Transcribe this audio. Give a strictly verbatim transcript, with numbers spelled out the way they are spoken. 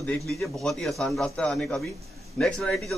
देख लीजिए, बहुत ही आसान रास्ता है आने का भी। Next variety.